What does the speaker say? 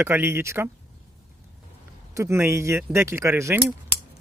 Така лієчка. Тут в неї є декілька режимів.